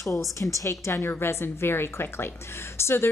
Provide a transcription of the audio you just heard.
Tools can take down your resin very quickly. So